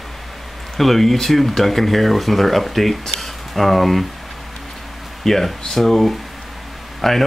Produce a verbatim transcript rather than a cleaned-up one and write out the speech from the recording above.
Hello YouTube, Duncan here with another update. Um, yeah, so I know.